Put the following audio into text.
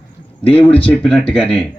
దేవుడు చెప్పినట్టుగానే.